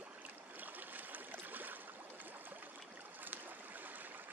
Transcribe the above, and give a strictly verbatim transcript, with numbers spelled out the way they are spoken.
(no speech)